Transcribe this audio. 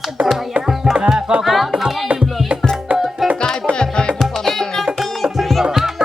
হ্যাঁ, কও, কও। কাইতে।